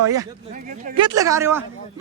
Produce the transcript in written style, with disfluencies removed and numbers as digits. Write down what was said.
या. घेतलं का? अरे वा.